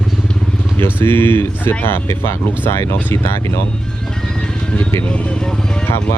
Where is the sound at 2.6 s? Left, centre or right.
Left.